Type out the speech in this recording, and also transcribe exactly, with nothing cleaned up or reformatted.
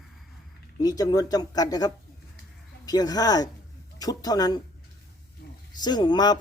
มีจำนวนจำกัดนะครับ เพียง ห้า ชุดเท่านั้น ซึ่งมา